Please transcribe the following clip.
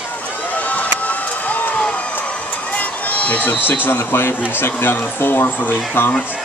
Picks up 6 on the play, brings second down and 4 for the Comets.